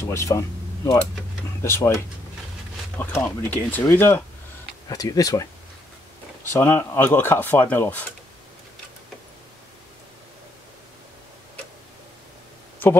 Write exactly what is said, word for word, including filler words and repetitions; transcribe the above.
Always fun. Right, this way I can't really get into either. I have to get this way. So now I've got to cut five mil off. four.